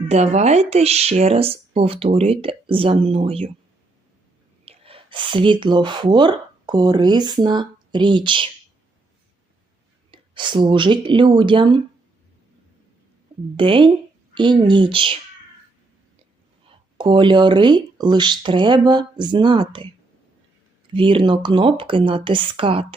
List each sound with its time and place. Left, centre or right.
0.1 s speech: right
4.6 s speech: right
10.1 s speech: centre
13.6 s speech: right
16.6 s speech: centre
20.9 s speech: right